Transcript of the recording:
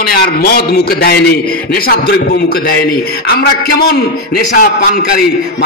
আর মদ মুখে দেয়নি, নেশাদ্রব্য মুখে দেয়নি। আমরা কেমন নেশা পানকারী।